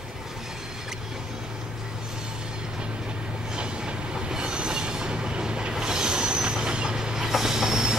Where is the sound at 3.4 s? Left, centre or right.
Right.